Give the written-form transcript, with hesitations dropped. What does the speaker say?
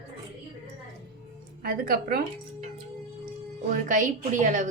அதுக்கப்புறம் ஒரு கைப்பிடி அளவு.